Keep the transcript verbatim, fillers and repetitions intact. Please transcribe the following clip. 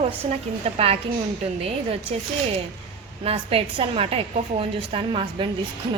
వస్తే నాకు ఇంత ప్యాకింగ్ ఉంటుంది. ఇది వచ్చేసి నా స్పెట్స్ అనమాట. ఎక్కువ ఫోన్ చూస్తాను, మా హస్బెండ్ తీసుకున్నారు.